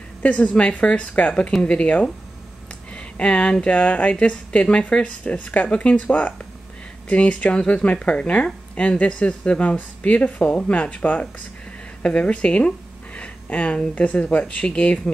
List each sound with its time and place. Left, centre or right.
0.2 s speech: centre
2.9 s a sound: centre
3.6 s speech: left